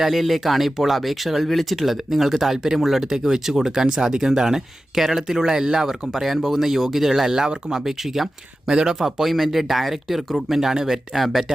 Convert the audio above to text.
ബറ്റാലിയനിലേക്കാണ് ഇപ്പോൾ അപേക്ഷകൾ വിളിച്ചിട്ടുള്ളത്. നിങ്ങൾക്ക് താല്പര്യമുള്ളിടത്തേക്ക് വെച്ച് കൊടുക്കാൻ സാധിക്കുന്നതാണ്. കേരളത്തിലുള്ള എല്ലാവർക്കും, പറയാൻ പോകുന്ന യോഗ്യതയുള്ള എല്ലാവർക്കും അപേക്ഷിക്കാം. Method of appointment direct recruitment ആണ്.